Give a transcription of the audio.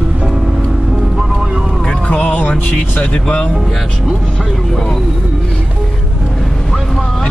Good call on sheets. I did well. Yes. Good call.